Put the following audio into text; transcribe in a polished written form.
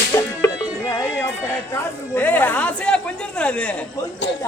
இல்ல, என் காசு ஏய், ஆசையா கொஞ்சம் அது. கொஞ்சம்.